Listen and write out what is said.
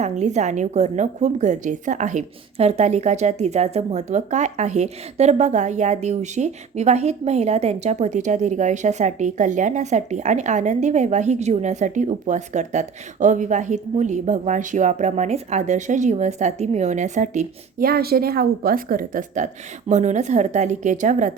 चांगली जाणीव करणं खूप गरजेचं आहे. हरतालिकाच्या तीजाचं महत्त्व काय आहे तर बघा, या दिवशी विवाहित महिला त्यांच्या पतीच्या दीर्घायुष्यासाठी, कल्याणासाठी आणि आनंदी वैवाहिक जीवनासाठी उपवास करतात. अविवाहित मुली भगवान शिवाप्रमाणेच आदर्श जीवनसाथी मिळवण्यासाठी या आशेने हा उपवास करत असतात. म्हणूनच हरतालिकेच्या व्रता.